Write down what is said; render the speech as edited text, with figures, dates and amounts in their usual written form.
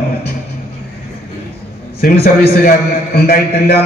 Civil സർവീസുകാരൻ ഉണ്ടായിട്ടില്ല.